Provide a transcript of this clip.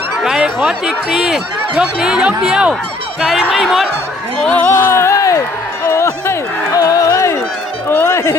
ไก่ขอจิกตี ยกนี้ยกเดียว ไก่ไม่หมด โอ้ย โอ้ย โอ้ย โอ้ย